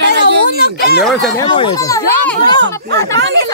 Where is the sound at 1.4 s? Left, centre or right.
Centre.